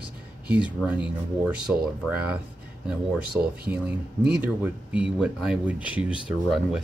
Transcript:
He's running a War Soul of Wrath and a War Soul of Healing. Neither would be what I would choose to run with.